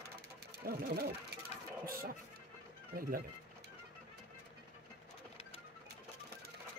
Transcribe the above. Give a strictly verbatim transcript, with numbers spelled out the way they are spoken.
No, no, no. You suck. I let you do that again.